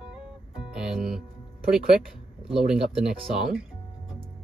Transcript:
And pretty quick, loading up the next song.